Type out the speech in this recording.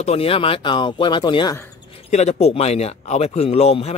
ตัวนี้ไม้กล้วยไม้ตัวนี้ ที่เราจะปลูกใหม่เนี่ยเอาไปผึ่งลมให้